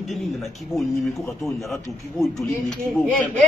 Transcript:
Dennin nana k'i b'o ɲimi ko ka t'o ɲaga to, k'i b'o joli min, k'i b'o fɛn bɛɛ.